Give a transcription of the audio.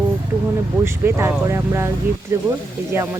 একটুখানি বসবে, তারপরে আমরা গিফট দেবো। এই যে আমাদের।